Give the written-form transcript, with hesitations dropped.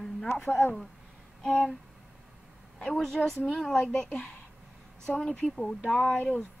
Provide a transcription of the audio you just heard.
Not forever. And it was just mean, like, so many people died. It was